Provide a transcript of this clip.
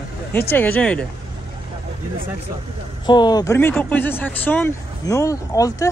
Necha akajon yili? Yili 80. Xo'p, 1980 06.